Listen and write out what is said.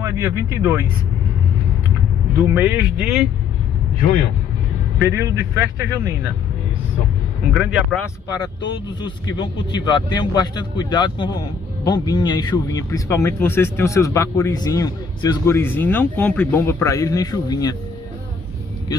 É dia 22 do mês de junho, período de festa junina. Isso. Um grande abraço para todos os que vão cultivar. Tenham bastante cuidado com bombinha e chuvinha, principalmente vocês que têm os seus bacurizinhos, seus gurizinhos. Não compre bomba para eles nem chuvinha. Que